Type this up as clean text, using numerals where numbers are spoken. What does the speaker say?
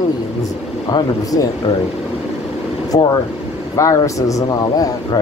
Aliens, 100%, right? For viruses and all that, right?